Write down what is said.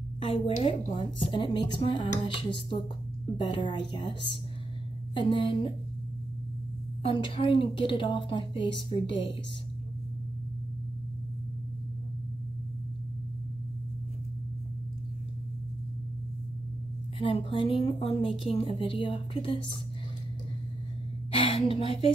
I wear it once and it makes my eyelashes look better, I guess. And then I'm trying to get it off my face for days. And I'm planning on making a video after this. And my face